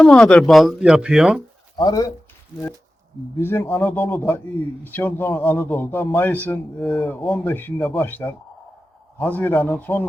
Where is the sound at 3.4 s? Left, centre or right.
Centre.